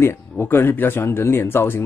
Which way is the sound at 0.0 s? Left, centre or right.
Left.